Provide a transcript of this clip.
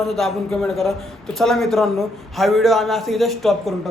तर आपण कमेंट करा. तर चला मित्रांनो, हा व्हिडिओ आम्ही असं इथे स्टॉप करून टाकू.